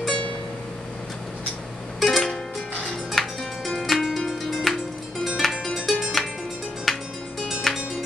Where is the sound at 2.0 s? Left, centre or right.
Centre.